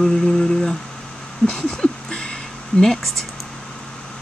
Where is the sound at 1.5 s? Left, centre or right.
Centre.